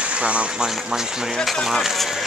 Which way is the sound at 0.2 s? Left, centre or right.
Right.